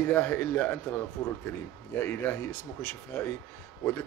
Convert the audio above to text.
إله إلا أنت الغفور الكريم. يا إلهي اسمك شفائي.